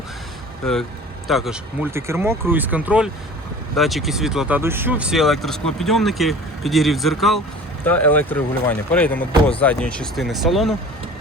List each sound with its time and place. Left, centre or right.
0.6 s speech: centre